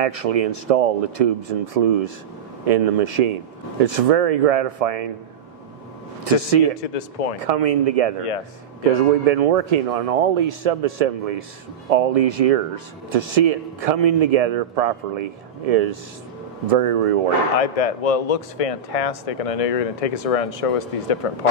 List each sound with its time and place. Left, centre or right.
0.0 s speech: right
6.8 s speech: left
7.3 s speech: right
17.6 s speech: left